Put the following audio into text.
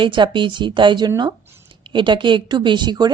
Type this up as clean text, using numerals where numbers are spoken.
চাপিয়েছি, তাই জন্য এটাকে একটু বেশি করে।